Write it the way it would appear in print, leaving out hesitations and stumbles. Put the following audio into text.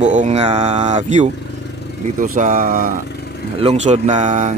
Buong view dito sa lungsod ng